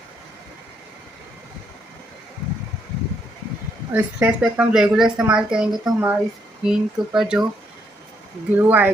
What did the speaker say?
और इस face pack हम रेगुलर इस्तेमाल करेंगे तो हमारी स्किन के ऊपर जो ग्लो आएगा।